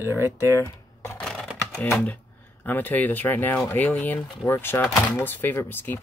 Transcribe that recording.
Right there. And I'm gonna tell you this right now, Alien Workshop, my most favorite skate.